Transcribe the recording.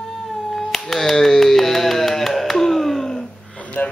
Yay! Yeah.